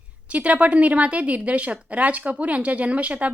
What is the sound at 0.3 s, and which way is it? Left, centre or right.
A woman's voice, right.